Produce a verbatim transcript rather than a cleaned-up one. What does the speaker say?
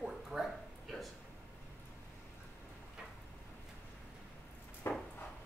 Correct? Yes.